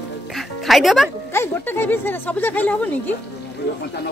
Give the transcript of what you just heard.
ଖାଇଦିଅ ବା। କାଇଁ ଗୋଟେ ଖାଇବି, ସେଟା ସବୁ ଯାକ ଖାଇଲେ ହବନି କି?